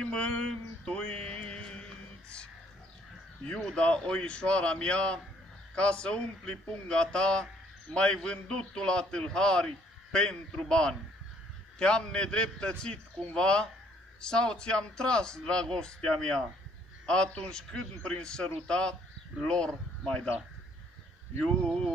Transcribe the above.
Mântuiți. Iuda, oișoara mea, ca să umpli punga ta, m-ai vândut tu la tâlhari pentru bani. Te-am nedreptățit cumva sau ți-am tras dragostea mea, atunci când prin sărutat lor m-ai dat?